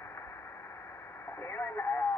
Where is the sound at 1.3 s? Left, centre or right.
Left.